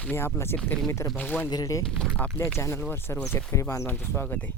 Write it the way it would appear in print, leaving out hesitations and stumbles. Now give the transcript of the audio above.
मी आपला शेतकरी मित्र भगवान धिरडे. आपल्या चॅनलवर सर्व शेतकरी बांधवांचे स्वागत आहे.